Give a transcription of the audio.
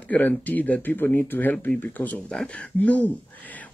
Guarantee that people need to help me because of that? No.